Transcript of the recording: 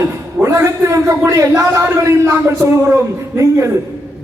உலகத்தில் இருக்கக்கூடிய எல்லா நாடுகளையும் நாங்கள் சொல்கிறோம், நீங்கள்.